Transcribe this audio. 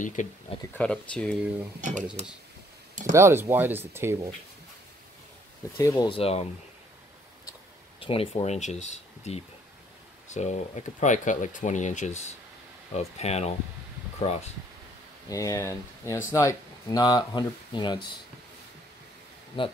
I could cut up to, what is this? It's about as wide as the table. The table's 24 inches deep. So I could probably cut like 20 inches of panel across. And you know, it's not 100, you know, it's not.